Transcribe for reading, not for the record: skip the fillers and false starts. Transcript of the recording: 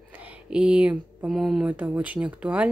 И, по-моему, это очень актуально.